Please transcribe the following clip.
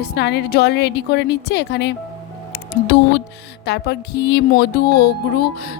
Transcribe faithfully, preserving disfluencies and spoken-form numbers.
স্নানের জল রেডি করে নিচ্ছে। এখানে দুধ, তারপর ঘি, মধু, অগরু।